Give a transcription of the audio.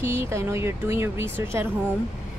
Peek. I know you're doing your research at home.